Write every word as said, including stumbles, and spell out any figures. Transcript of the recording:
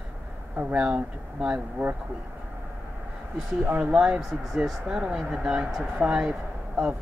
around my work week. You see, our lives exist not only in the nine to five of